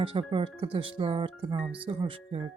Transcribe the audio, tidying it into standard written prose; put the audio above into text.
Merhaba arkadaşlar, kanalımıza hoş geldiniz.